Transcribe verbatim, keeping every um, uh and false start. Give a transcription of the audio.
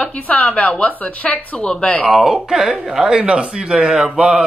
Fuck you talking about? What's a check to a bae? Oh, okay. I ain't know C J had bars.